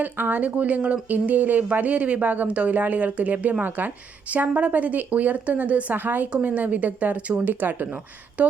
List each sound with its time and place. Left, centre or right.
0.0 s speech: right